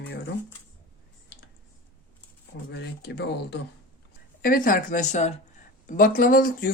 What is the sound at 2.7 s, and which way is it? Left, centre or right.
Speech, left.